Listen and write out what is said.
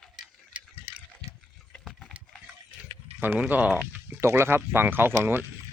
ฝั่งนู้นก็ตกแล้วครับ ฝั่งเขาฝั่งนู้น